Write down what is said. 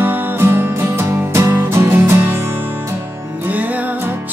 Yeah.